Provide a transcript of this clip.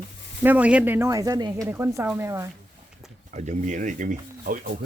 แม่บอกเฮ็ดน้อยๆซะเนี่ยเฮ็ดให้คนเซาแม่ว่า เอายังมีนั่นอีกยังมีเอา